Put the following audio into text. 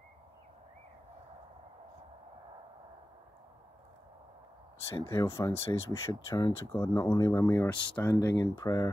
St. Theophan says we should turn to God not only when we are standing in prayer,